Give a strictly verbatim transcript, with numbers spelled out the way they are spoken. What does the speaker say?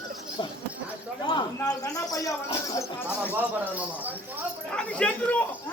உன்னால் தானே பையா வந்து. மாமா, கோவப்படாத மாமா. நாங்க சேர்த்துருவோம்.